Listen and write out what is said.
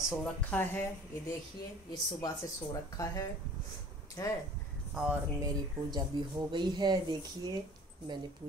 सो रखा है, ये देखिए, ये सुबह से सो रखा है। और मेरी पूजा भी हो गई है, देखिए मैंने पूजा।